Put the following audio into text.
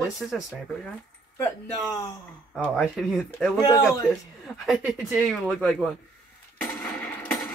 This is a sniper gun? But no. Oh, I didn't even. It looked like a pistol. It didn't even look like one.